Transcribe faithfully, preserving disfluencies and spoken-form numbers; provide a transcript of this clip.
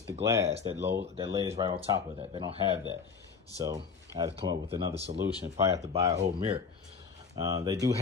The glass that low that lays right on top of that. They don't have that. So I have to come up with another solution. Probably have to buy a whole mirror. Uh, they do